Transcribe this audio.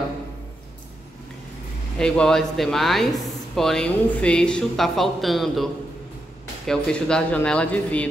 É igual às demais, porém um fecho tá faltando, que é o fecho da janela de vidro.